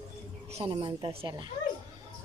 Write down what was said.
Isa naman to sila.